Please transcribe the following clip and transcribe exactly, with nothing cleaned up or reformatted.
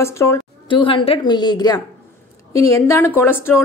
Cholesterol two hundred milligram. ഇനി എന്താണ് cholesterol?